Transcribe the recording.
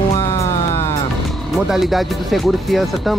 A modalidade do seguro fiança também.